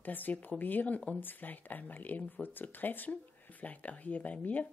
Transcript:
Dass wir probieren, uns vielleicht einmal irgendwo zu treffen, vielleicht auch hier bei mir.